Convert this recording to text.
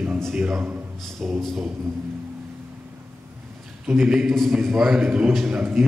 Financira 100-odstotno. Tudi letos smo izvajali določene aktivnosti.